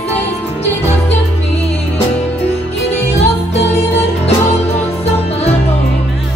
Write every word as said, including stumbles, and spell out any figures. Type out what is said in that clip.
Llegaste al fin y Dios te libertó con su mano.